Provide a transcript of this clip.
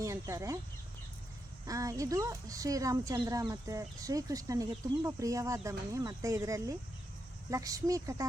ಅಂತಾರೆ. ಇದು ಶ್ರೀರಾಮಚಂದ್ರ ಮತ್ತು ಶ್ರೀಕೃಷ್ಣನಿಗೆ ತುಂಬ ಪ್ರಿಯವಾದ ಮಣಿ. ಮತ್ತು ಇದರಲ್ಲಿ ಲಕ್ಷ್ಮೀ.